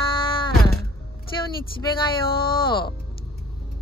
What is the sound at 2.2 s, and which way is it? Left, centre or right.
Speech, centre.